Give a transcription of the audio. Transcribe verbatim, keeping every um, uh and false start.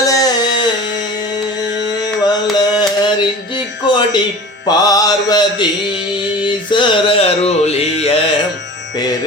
வளரிஞ்சி கொடி பார்வதி சரருளிய பெரு.